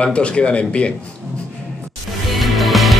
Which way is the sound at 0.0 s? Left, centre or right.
Left.